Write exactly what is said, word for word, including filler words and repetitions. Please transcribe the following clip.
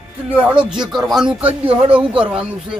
લ્યો હેડો, જે કરવાનું કરી દો, હેડો, શું કરવાનું છે?